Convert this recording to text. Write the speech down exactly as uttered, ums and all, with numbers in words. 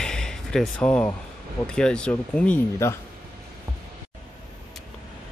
그래서 어떻게 해야 할지 저도 고민입니다.